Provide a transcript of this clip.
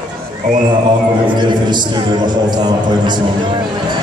I wonder how awkward it would get if I just stood there the whole time I played this song.